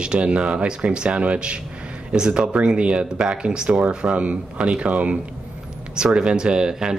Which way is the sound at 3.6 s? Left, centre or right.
Right.